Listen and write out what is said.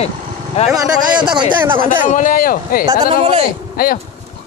Mandek, ayo, tak gonceng, tak gonceng. Mulih, ayo. Tak terno mulih. Ayo.